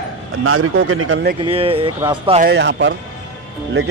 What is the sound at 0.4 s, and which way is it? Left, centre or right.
Speech, right.